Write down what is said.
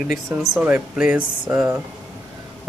Sensor I place.